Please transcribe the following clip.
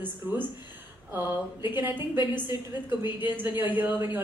This cruise. Like, and I think when you sit with comedians, when you're here, when you're